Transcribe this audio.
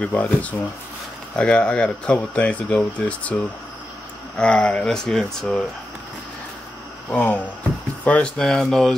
About this one. I got a couple things to go with this too. Alright, let's get into it. Boom. First thing I noticed.